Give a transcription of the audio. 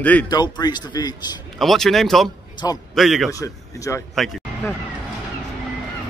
Indeed. Don't breach the beach. And what's your name, Tom? Tom. There you go. Listen, enjoy. Thank you.